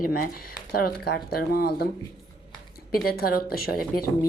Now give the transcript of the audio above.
Elime tarot kartlarımı aldım. Bir de tarotla şöyle bir